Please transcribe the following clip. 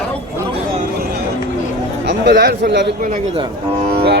50,000 சொல்லு, அதுக்கு மேலே எங்கே?